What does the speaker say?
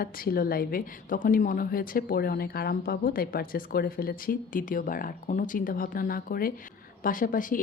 ছিল লাইভে, তখনই মনে হয়েছে পরে অনেক আরাম পাবো, তাই পারচেস করে ফেলেছি দ্বিতীয়বার আর কোনো চিন্তা ভাবনা না করে। পাশাপাশি।